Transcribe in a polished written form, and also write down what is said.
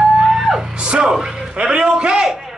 So, everybody okay?